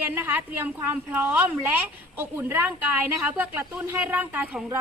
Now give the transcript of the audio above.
ยนนะคะ เตรียมความพร้อมและอบอุ่นร่างกายนะคะ เพื่อกระตุ้นให้ร่างกายของเรา